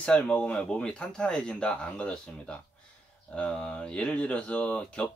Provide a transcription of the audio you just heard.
쌀 먹으면 몸이 탄탄해진다? 안 그렇습니다. 예를 들어서.